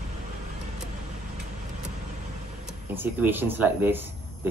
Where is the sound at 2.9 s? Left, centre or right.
Centre.